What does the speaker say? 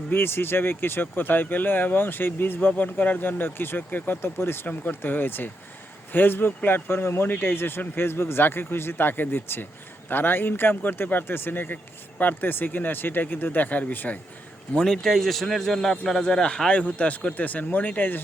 বীজ হিসাবে কৃষক কোথায় পেল এবং সেই বীজ বপন করার জন্য কৃষককে কত পরিশ্রম করতে হয়েছে। ফেসবুক প্ল্যাটফর্মে মনিটাইজেশন ফেসবুক যাকে খুশি তাকে দিচ্ছে, তারা ইনকাম করতে পারতেছে কিনা সেটা কিন্তু দেখার বিষয়। মনিটাইজেশনের জন্য আপনারা যারা হাই হুতাশ করতেছেন, মনিটাইজেশন।